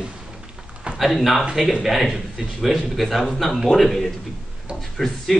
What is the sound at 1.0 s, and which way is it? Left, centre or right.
A man's voice, centre.